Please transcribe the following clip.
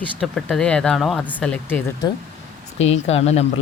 ഇഷ്ടപ്പെട്ടത് ഏതാണോ അത് സെലക്ട് ചെയ്തിട്ട് സ്ക്രീൻ കാണുന്ന നമ്പറിൽ.